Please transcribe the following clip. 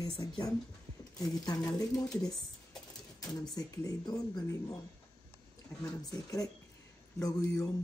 Rees ak jàmm. Léegi tàngal rek moo ci des. Madame Seck lay doon ba muy moom ak madame Seck rek ndogu yomb.